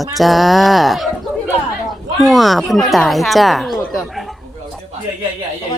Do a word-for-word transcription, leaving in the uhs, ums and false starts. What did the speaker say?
จ้า งัวเพิ่นตายจ้า Yeah, yeah, yeah, yeah.